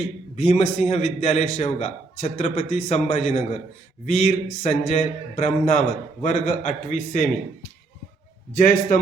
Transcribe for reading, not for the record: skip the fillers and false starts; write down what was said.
भीमसिंह विद्यालय शेवगा, छत्रपती संभाजीनगर, वीर संजय ब्रह्मणावत, वर्ग 8वी सेमी. जयस्तंभ.